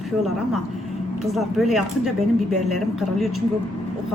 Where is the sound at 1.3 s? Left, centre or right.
Centre.